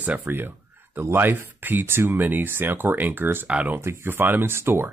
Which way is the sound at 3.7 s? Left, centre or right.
Right.